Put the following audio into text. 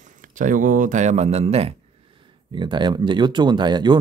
자, 요거 다이아 맞는데 이게 다이아 이제 요쪽은 다이아 요.